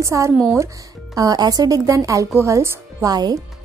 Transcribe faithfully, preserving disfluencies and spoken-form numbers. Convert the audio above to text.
Are more uh, acidic than alcohols. Why?